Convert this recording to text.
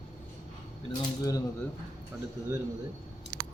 പിന്നെ നമുക്ക് വരുന്നത്, അടുത്തത് വരുന്നത്.